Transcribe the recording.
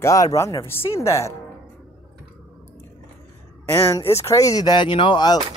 God, bro, I've never seen that. And it's crazy that, you know,